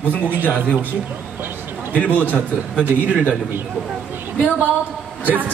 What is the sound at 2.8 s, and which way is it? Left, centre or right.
Speech, right.